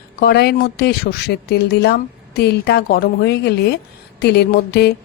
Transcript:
কড়াইয়ের মধ্যে সর্ষের তেল দিলাম। তেলটা গরম হয়ে গেলে তেলের মধ্যে